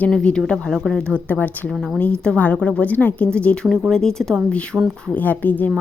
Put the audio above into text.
জন্য ভিডিওটা ভালো করে ধরতে পারছিল না, উনি তো ভালো করে বোঝে না, কিন্তু যেটুকুনি করে দিয়েছে তো আমি ভীষণ হ্যাপি যে।